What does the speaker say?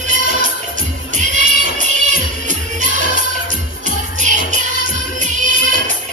ഹൃദയം നീറുന്നുണ്ടോ? ഒറ്റയ്ക്കാകും നേരം.